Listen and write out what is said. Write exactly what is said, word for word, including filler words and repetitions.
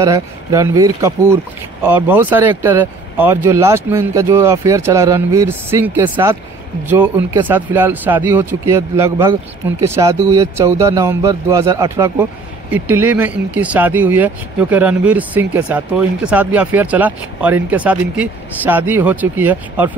है, रणबीर कपूर और बहुत सारे एक्टर है। और जो लास्ट में इनका जो अफेयर चला रणवीर सिंह के साथ, जो उनके साथ फिलहाल शादी हो चुकी है। लगभग उनकी शादी हुई है चौदह नवंबर दो हज़ार अठारह को इटली में इनकी शादी हुई है, जो कि रणवीर सिंह के साथ। तो इनके साथ भी अफेयर चला और इनके साथ इनकी शादी हो चुकी है। और।